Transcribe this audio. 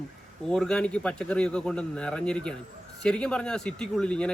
Organic പച്ചക്കറിയൊക്കെ കൊണ്ട് നിറഞ്ഞിരിക്കുകയാണ്. ശരിക്കും പറഞ്ഞാൽ സിറ്റിക്കുള്ളിൽ ഇങ്ങനെ.